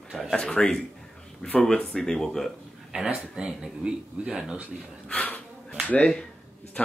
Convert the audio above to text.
That's crazy. Before we went to sleep, they woke up. And that's the thing, nigga. We got no sleep last night. Today, it's time.